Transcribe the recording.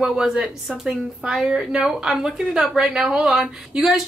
What was it? Something fire? No, I'm looking it up right now. Hold on. You guys